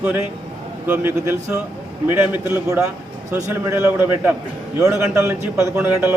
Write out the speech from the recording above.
మీకు తెలుసు, మీడియా మిత్రులకు కూడా సోషల్ మీడియాలో కూడా పెట్టాం. 7 గంటల నుంచి 11 గంటల.